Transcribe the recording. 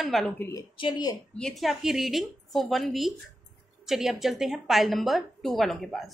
वालों के लिए। चलिए, ये थी आपकी reading for 1 week. चलिए अब चलते हैं पाइल नंबर 2 वालों के पास।